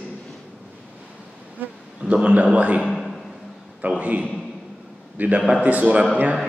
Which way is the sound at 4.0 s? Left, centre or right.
Right.